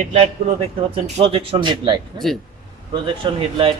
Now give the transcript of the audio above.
Headlight গুলো দেখতে পাচ্ছেন প্রজেকশন হেডলাইট। জি। Projection headlight.